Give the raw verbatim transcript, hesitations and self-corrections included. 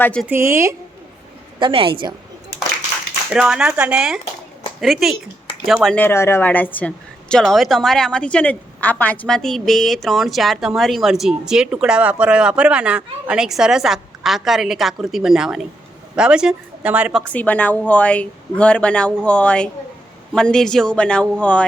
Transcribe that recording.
બાજુથી તમે આવી જાઓ. રોનક અને રિતિક, જો બંને ર ર વાળા જ છે. ચલો, હવે તમારે આમાંથી છે ને આ પાંચમાંથી બે, ત્રણ, ચાર, તમારી મરજી, જે ટુકડા વાપરવા હોય વાપરવાના અને એક સરસ આકાર એટલે કે આકૃતિ બનાવવાની, બરાબર છે? તમારે પક્ષી બનાવવું હોય, ઘર બનાવવું હોય, મંદિર જેવું બનાવવું હોય.